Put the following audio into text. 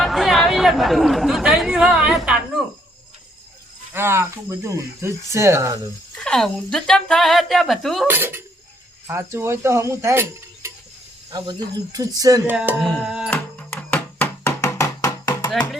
આવી યાર, બધું ઊંધું થઈ રહ્યું હે આ તારનું. આ આખું બધું ઊંધું જ છે. હા, ઊંધું ચમ થાય હે ત્યાં બધું? સાચું હોય તો હમું થાય ને. આ બધું જૂઠું જ છે ને. રગડી.